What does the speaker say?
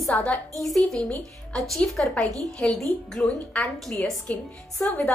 ज्यादा easy way में achieve कर पाएगी healthy, glowing and clear skin. So.